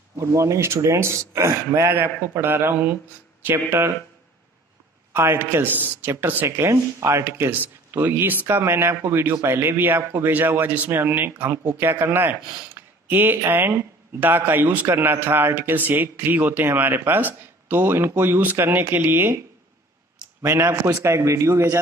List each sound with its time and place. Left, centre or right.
0.3 s a man's voice: right
5.1 s a man's voice: right
6.4 s a man's voice: right
20.4 s a man's voice: right